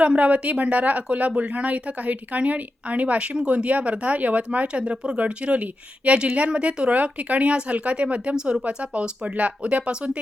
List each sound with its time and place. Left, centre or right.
0.0 s a woman's voice: right